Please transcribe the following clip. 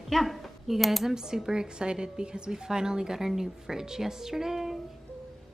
Yeah. You guys, I'm super excited because we finally got our new fridge yesterday.